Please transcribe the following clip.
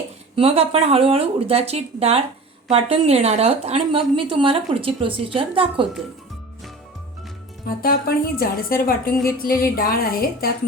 मग आपण हळूहळू उडदाची डाळ वाटून घेणार आहोत आणि मग मी तुम्हाला पुढची प्रोसिजर दाखवते. आता आपण ही जाडसर वाटून घेतलेली डाळ आहे, त्यात.